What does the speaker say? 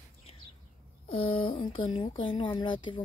Încă nu, că nu am luat Evo.